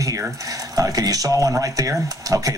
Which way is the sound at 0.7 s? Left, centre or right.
Right.